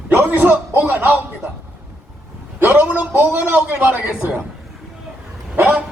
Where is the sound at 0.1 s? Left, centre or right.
Right.